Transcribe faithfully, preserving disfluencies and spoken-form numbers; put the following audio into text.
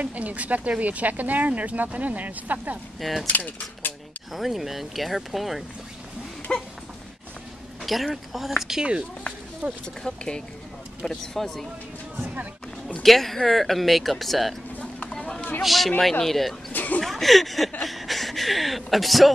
And you expect there to be a check in there, and there's nothing in there. It's fucked up. Yeah, it's kind of disappointing. I'm telling you, man, get her porn. Get her. Oh, that's cute. Look, it's a cupcake, but it's fuzzy. Get her a makeup set. She might need it. I'm so